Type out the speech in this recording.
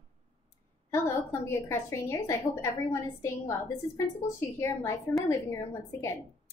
Hello, Columbia Crest Rainiers. I hope everyone is staying well. This is Principal Shu here. I'm live from my living room once again.